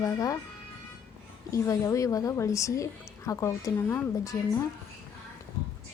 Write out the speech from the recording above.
ಇವಾಗ ಒಳಿಸಿ ಹಾಕೊಳ್ತೀನಿ ನಾನು ಬಜ್ಜಿಯನ್ನು.